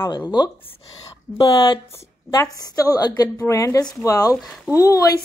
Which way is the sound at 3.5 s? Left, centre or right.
Left.